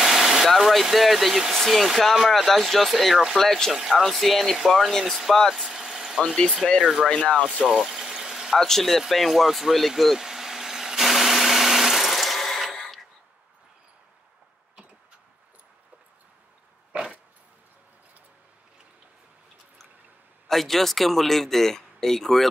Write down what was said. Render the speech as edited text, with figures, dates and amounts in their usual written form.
That right there that you can see in camera, that's just a reflection. I don't see any burning spots on these headers right now, so actually the paint works really good. I just can't believe the a grill.